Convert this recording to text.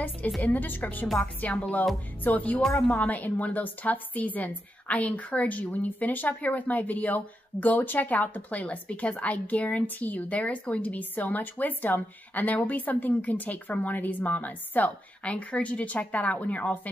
Is in the description box down below. So if you are a mama in one of those tough seasons, I encourage you, when you finish up here with my video, go check out the playlist, because I guarantee you there is going to be so much wisdom and there will be something you can take from one of these mamas. So I encourage you to check that out when you're all finished.